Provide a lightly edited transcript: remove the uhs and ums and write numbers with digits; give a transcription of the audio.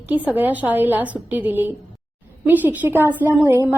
की सगळ्या शाळेला सुट्टी दिली. मी शिक्षिका असल्यामुळे.